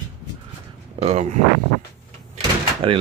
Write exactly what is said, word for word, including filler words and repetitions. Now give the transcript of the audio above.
Um, I didn't.